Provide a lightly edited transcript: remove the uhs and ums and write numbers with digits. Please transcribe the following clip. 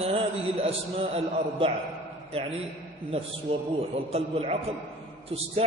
هذه الأسماء الأربعة، يعني النفس والروح والقلب والعقل، تستعمل.